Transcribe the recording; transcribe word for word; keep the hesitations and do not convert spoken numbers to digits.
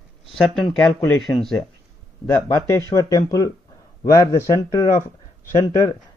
Certain calculations. The Bateshwar temple, where the center of center.